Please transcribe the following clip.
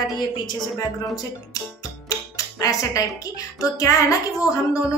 रही है पीछे से बैकग्राउंड से ऐसे टाइप की। तो क्या है ना कि वो हम दोनों।